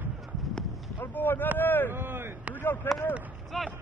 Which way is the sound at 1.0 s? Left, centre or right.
Left.